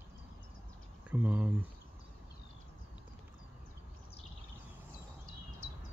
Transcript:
Come on.